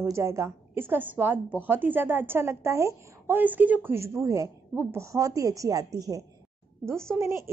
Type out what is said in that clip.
हो जाएगा। इसका स्वाद बहुत ही ज़्यादा अच्छा लगता है और इसकी जो खुशबू है वो बहुत ही अच्छी आती है। दोस्तों, मैंने